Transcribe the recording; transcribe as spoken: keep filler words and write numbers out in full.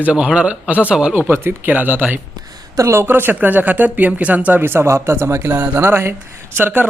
जमा होणार, असा सवाल उपस्थित केला जात आहे. तर लवकरच शेतकऱ्यांच्या खात्यात पीएम किसानचा विसावा हप्ता जमा केला जाणार आहे. सरकार.